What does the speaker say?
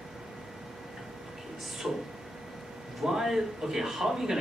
Okay, so how are we gonna